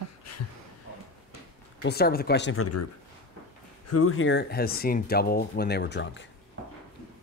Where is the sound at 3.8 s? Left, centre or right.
Left.